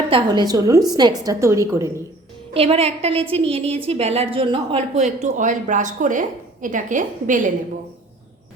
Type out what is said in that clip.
তাহলে চলুন স্ন্যাক্সটা তৈরি করে নিই। এবার একটা লেচি নিয়ে নিয়েছি বেলার জন্য, অল্প একটু অয়েল ব্রাশ করে এটাকে বেলে নেব।